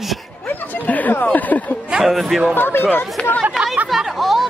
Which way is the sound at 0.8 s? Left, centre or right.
Left.